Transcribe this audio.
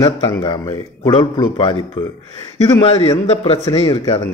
தங்காமை, குடல் புழு பாதிப்பு, இது மாதிரி எந்த பிரச்சனையும் இருக்காதுங்க.